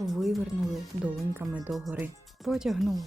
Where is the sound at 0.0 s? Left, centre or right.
Centre.